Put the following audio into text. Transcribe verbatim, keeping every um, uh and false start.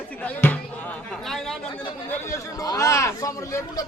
నాయన నందిని ముందేలు చేసిండు సమరం లేకుండా.